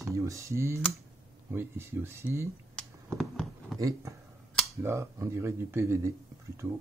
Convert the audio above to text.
Ici aussi, oui, ici aussi. Et là, on dirait du PVD plutôt.